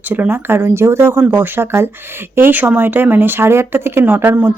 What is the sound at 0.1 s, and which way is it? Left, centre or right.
Speech, right.